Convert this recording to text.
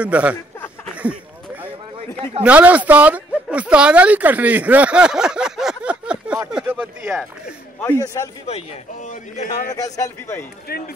नाले उस्ताद उस्ताद वाली कटनी। पार्टी तो बनती है। और ये सेल्फी भाई है, इनका नाम रखा है सेल्फी भाई।